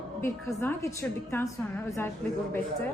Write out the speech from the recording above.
Bir kaza geçirdikten sonra özellikle gurbette.